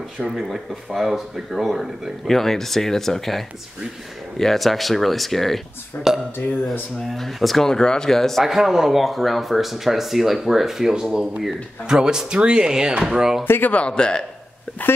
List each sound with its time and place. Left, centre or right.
0.2 s speech: centre
2.2 s speech: centre
6.1 s speech: centre
8.5 s speech: centre
13.7 s speech: left
14.8 s speech: left